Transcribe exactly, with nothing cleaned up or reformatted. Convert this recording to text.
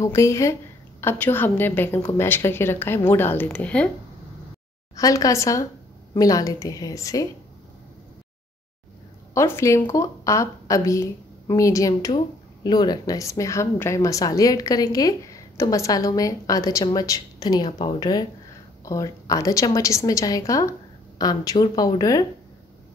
हो गई है। अब जो हमने बैंगन को मैश करके रखा है वो डाल देते हैं। हल्का सा मिला लेते हैं इसे और फ्लेम को आप अभी medium to low रखना। इसमें हम ड्राई मसाले ऐड करेंगे। तो मसालों में आधा चम्मच धनिया पाउडर और आधा चम्मच इसमें जाएगा आमचूर पाउडर।